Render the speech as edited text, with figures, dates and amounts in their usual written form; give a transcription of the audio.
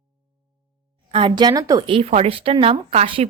আর জানো তো, এই ফরেস্টটার নাম কাশী।